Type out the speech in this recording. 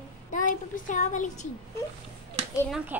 Dá oi pro pessoal, Valentim. Ele não quer.